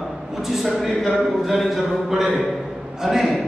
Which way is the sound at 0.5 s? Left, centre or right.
Centre.